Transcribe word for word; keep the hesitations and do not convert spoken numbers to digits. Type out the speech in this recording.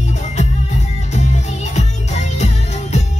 あなたに会いたいなんて。